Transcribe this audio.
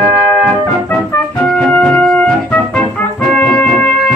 (no speech)